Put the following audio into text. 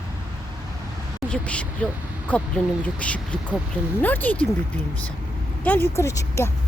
Yakışıklı kaplanım, yakışıklı kaplanım. Neredeydin bebeğim sen? Gel yukarı çık gel.